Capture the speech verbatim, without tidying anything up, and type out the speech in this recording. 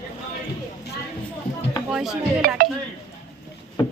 বয়সের আগে লাঠি।